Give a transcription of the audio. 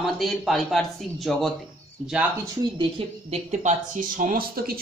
আমাদের পারিপার্শ্বিক জগতে যা কিছুই দেখতে পাচ্ছি সমস্ত কিছু।